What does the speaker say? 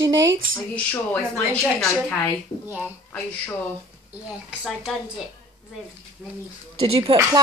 You need? Are you sure? Is my chin okay? Yeah. Are you sure? Yeah, because I done it with many. Did you put